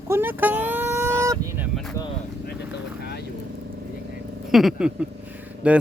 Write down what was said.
คุณนะครับ อันนี้เนี่ยมันก็น่าจะโตช้าอยู่หรือยังไง เดิน